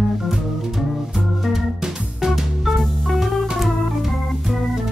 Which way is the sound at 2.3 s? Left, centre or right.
Centre.